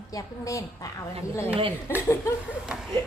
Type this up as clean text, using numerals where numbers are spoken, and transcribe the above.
อย่าเพิ่งเล่นแต่เอาอันนี้เลย เล่น